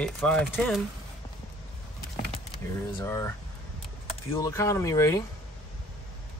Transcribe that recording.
8510. Here is our fuel economy rating.